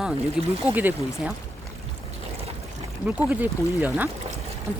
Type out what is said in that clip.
여기 물고기들 보이세요? 물고기들이 보이려나?